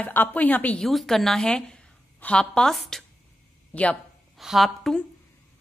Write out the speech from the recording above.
आपको यहाँ पे यूज करना है हाफ पास्ट या हाफ टू।